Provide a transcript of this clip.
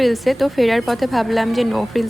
ফ্রিলসে। তো ফেরার পথে ভাবলাম যে নো ফ্রিলস।